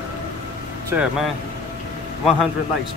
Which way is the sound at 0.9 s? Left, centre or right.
Centre.